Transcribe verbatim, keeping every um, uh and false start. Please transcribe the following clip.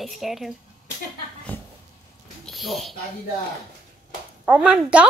They scared him. Tuh, tadi dah. Oh my God.